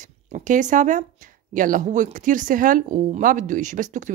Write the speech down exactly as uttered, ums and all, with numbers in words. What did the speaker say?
Okay سابع، يلا، هو كتير سهل وما بده إشي، بس تكتب.